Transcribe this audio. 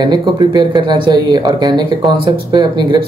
Organic को prepare करना चाहिए, ऑर्गेनिक के कॉन्सेप्ट्स पे अपनी ग्रिप्स।